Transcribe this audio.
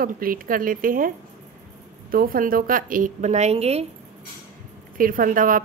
Complete कर लेते हैं। दो फंदों का एक बनाएंगे, फिर फंदा वापस।